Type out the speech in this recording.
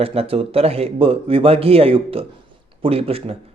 प्रश्नाचं उत्तर आहे ब विभागीय आयुक्त. पुढील प्रश्न.